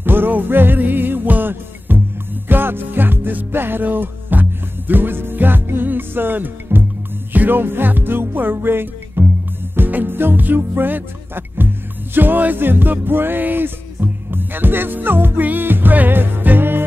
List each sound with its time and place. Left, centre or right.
0.0 s music: right